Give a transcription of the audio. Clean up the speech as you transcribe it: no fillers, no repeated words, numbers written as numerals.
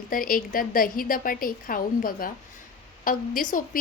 तर एकदा दही धपाटे खाऊन बघा, अगदी सोपी.